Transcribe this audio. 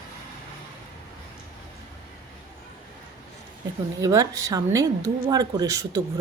দেখুন, এবার সামনে দুবার করে সুতো।